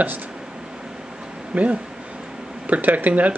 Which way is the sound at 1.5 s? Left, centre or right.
Right.